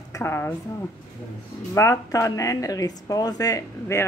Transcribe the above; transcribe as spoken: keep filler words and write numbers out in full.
Casa. Vatanen rispose.